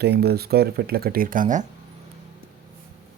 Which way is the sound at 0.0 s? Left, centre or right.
Right.